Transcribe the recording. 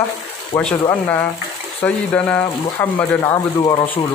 Wa asyhadu anna sayyidana Muhammadan abduhu wa rasuluh.